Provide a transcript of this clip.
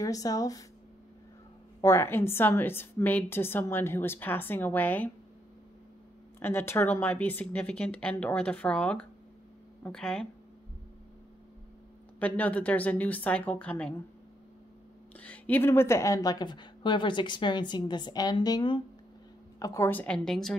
Yourself, or in some, it's made to someone who is passing away, and the turtle might be significant and or the frog. Okay. But know that there's a new cycle coming. Even with the end, like if whoever's experiencing this ending, of course, endings are